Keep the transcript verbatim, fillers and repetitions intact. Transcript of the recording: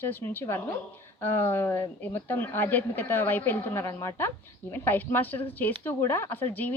నుంచి వాళ్ళు ఆ, మొత్తం ఆధ్యాత్మికత వైపు వెళ్తున్నారు అనమాట. Even five masters చేస్తూ కూడా అసలు జీవి.